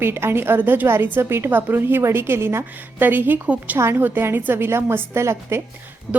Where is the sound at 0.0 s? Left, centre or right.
Right.